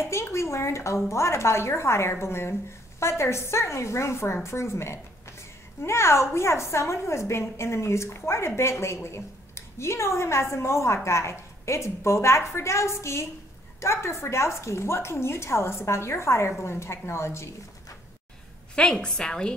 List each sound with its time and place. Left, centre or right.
0.0 s a sound: left
1.1 s a woman's voice: left
18.8 s a woman's voice: centre